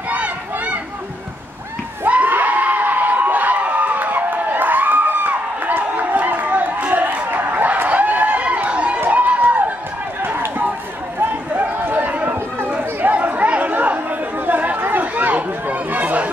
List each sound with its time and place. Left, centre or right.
0.1 s a sound: right
2.0 s crowd: right
7.5 s run: right
11.1 s run: right
14.4 s chatter: right